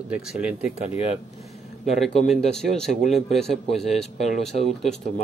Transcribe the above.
De excelente calidad. La recomendación, según la empresa, pues es para los adultos tomar